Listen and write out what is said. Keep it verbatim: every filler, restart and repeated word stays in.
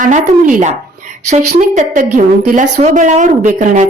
अनाथ मुलीला शैक्षणिक दत्तक घेऊन तिला स्वबळावर उभे करण्याचा.